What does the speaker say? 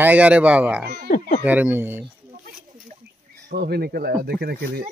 आएगा रे बाबा गर्मी। वो भी निकल आया देखने के लिए।